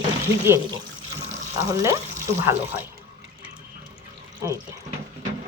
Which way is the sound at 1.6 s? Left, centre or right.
Centre.